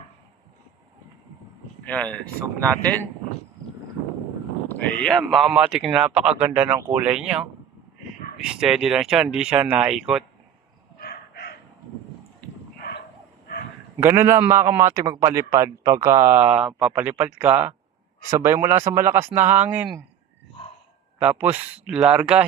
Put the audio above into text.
Ayan, zoom natin. Ayan, mga kamatik, napakaganda ng kulay niya. Steady lang siya, hindi siya naikot. Ganun lang mga kamatik magpalipad. Pagka papalipad ka, sabay mo lang sa malakas na hangin. Tapos larga.